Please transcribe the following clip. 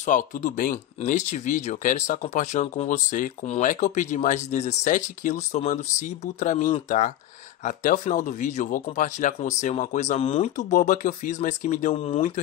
Pessoal, tudo bem? Neste vídeo eu quero estar compartilhando com você como é que eu perdi mais de 17 quilos tomando Sibutramina, tá? Até o final do vídeo eu vou compartilhar com você uma coisa muito boba que eu fiz, mas que me deu muito